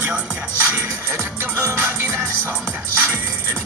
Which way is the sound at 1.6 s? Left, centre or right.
Right.